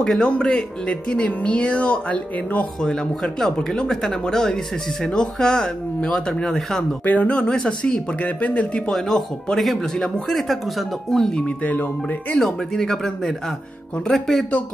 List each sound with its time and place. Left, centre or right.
0.2 s speech: left
2.9 s speech: centre
7.1 s speech: left
7.3 s speech: centre
8.9 s speech: centre
11.4 s speech: left
12.4 s speech: centre